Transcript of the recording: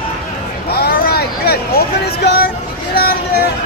All right, good. Open his guard. Get out of there.